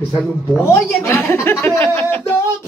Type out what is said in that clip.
Me sale un pum. Oye,